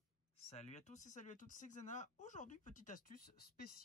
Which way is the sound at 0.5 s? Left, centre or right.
Left.